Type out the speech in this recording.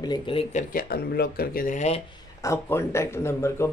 Click करके unblock करके जो है आप कॉन्टैक्ट नंबर को।